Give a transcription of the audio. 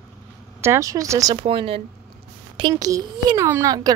Dash was disappointed. Pinkie, you know I'm not good.